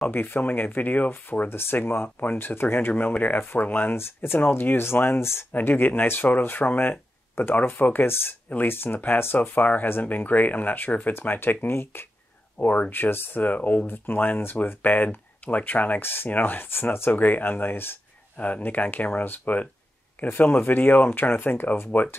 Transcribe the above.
I'll be filming a video for the Sigma 1 to 300mm f4 lens. It's an old used lens. I do get nice photos from it, but the autofocus, at least in the past so far, hasn't been great. I'm not sure if it's my technique or just the old lens with bad electronics. You know, it's not so great on these Nikon cameras, but I'm gonna film a video. I'm trying to think of what to